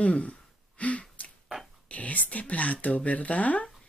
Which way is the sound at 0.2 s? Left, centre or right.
Left.